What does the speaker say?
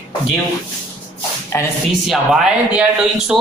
Give anesthesia. Why they are doing so?